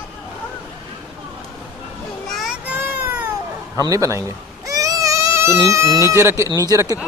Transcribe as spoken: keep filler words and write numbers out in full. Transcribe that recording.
हम नहीं बनाएंगे। तो नी, नीचे रख के, नीचे रख के।